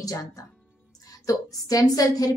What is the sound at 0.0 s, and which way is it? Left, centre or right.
A woman's voice, left.